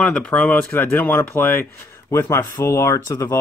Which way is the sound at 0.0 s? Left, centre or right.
Centre.